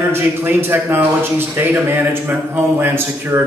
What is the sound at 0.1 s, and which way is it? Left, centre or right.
A man's voice, right.